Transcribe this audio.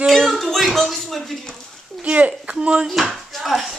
Get out the way, Mom. This is my video. Get it, come on.